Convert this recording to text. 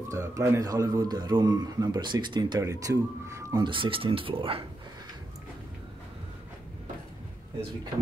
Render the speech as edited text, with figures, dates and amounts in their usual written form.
The Planet Hollywood, room number 1632 on the 16th floor. As we come